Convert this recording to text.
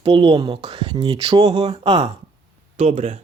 Поломок нічого. А, добре.